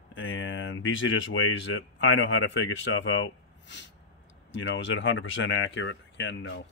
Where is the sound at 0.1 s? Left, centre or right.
Left.